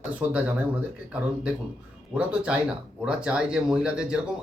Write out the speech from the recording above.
শ্রদ্ধা জানাই ওনাদেরকে। কারণ দেখুন, ওরা তো চায় না, ওরা চায় যে মহিলাদের যেরকম।